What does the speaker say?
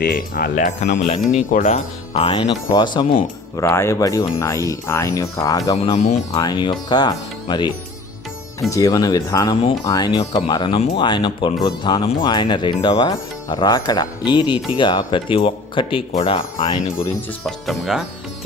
ఆ లేఖనములన్నీ కూడా ఆయన కోసము వ్రాయబడి ఉన్నాయి. ఆయన యొక్క ఆగమనము, ఆయన యొక్క మరి జీవన విధానము, ఆయన యొక్క మరణము, ఆయన పునరుత్థానము, ఆయన రెండవ రాకడ, ఈ రీతిగా ప్రతి ఒక్కటి కూడా ఆయన గురించి స్పష్టంగా.